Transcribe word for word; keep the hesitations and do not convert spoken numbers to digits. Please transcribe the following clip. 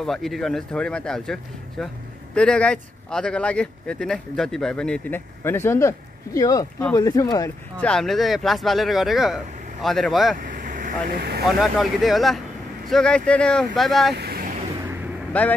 Edit गर्नु चाहिँ थोरै मात्रै हाल्छु। सो त्यही नै गाइज, आजको लागि यति नै, जति भए पनि यति नै होइन। सो नि त के हो के बोल्दैछु म। सो हामीले चाहिँ फ्लास बालेर गरेको अँधेरो भयो अनि अनुहार टल्किँदै होला। सो गाइज त्यही नै हो, by by by by.